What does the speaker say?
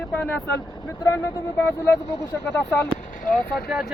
पाणी असेल. मित्रांनो, तुम्ही बाजूलाच बघू शकत असाल, सध्या.